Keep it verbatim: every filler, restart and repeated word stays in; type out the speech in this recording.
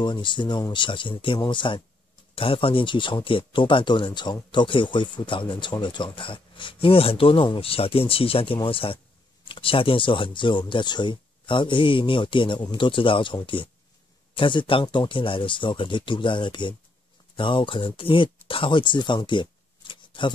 说你是那种小型的电风扇，赶快放进去充电，多半都能充，都可以恢复到能充的状态。因为很多那种小电器，像电风扇，夏天的时候很热，我们在吹，然后诶没有电了，我们都知道要充电。但是当冬天来的时候，可能就丢在那边，然后可能因为它会自放电，它。